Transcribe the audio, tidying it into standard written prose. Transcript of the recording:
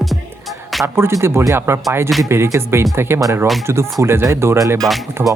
তারপরে যদি বলি, আপনার পায়ে যদি ভেরিকোজ ভেইন থাকে, মানে রগ যদি ফুলে যায় দৌড়ালে বা অথবা